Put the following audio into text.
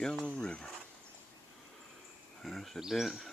Yellow River. There's the deck.